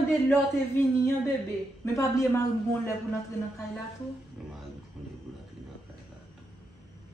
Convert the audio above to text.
De lè w te vini an bebe. Men pa bliye mari m gon lè pou l antre nan kay la tou. Mari m gon lè pou l antre nan kay la tou.